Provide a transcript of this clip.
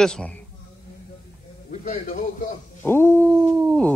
This one. We painted the whole car. Ooh.